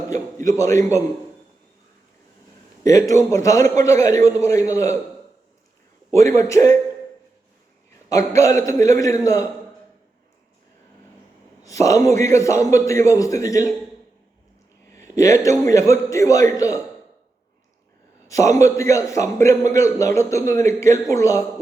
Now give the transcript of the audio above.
ഇത് പറയുമ്പം ഏറ്റവും പ്രധാനപ്പെട്ട കാര്യമെന്ന് പറയുന്നത്, ഒരുപക്ഷെ അക്കാലത്ത് നിലവിലിരുന്ന സാമൂഹിക സാമ്പത്തിക വ്യവസ്ഥിതിയിൽ ഏറ്റവും എഫക്റ്റീവായിട്ട് സാമ്പത്തിക സംരംഭങ്ങൾ നടത്തുന്നതിന് കെൽപ്പുള്ള.